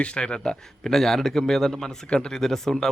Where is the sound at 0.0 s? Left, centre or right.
Centre.